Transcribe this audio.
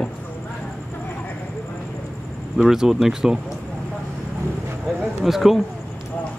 The resort next door. That's cool.